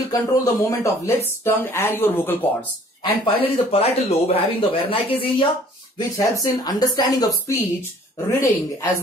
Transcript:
Control the movement of lips, tongue and your vocal cords. And finally, the parietal lobe having the Wernicke's area, which helps in understanding of speech, reading as